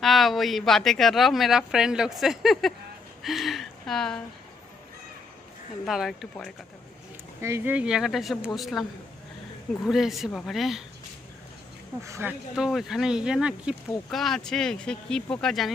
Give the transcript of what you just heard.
हाँ, वही बातें कर रहा हूँ मेरा फ्रेंड लोग से। হ্যাঁ, দাঁড়া, একটু পরে কথা বলি। এই যে এই জায়গাটা এসে বসলাম ঘুরে এসে, বাবারে উফ, এত এখানে ইয়ে না কি পোকা আছে, সে কি পোকা জানি।